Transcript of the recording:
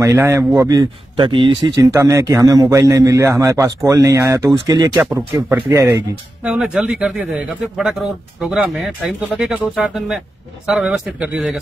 महिलाएं वो अभी तक इसी चिंता में है कि हमें मोबाइल नहीं मिल रहा, हमारे पास कॉल नहीं आया, तो उसके लिए क्या प्रक्रिया रहेगी? नहीं, उन्हें जल्दी कर दिया जाएगा। अब देखो बड़ा प्रोग्राम है, टाइम तो लगेगा, 2-4 दिन में सारा व्यवस्थित कर दिया जाएगा।